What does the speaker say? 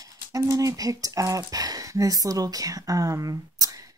And then I picked up this little